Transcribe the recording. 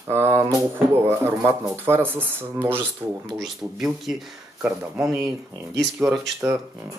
Много хубава ароматна отвара с множество, множество билки, кардамони, индийски орехчета.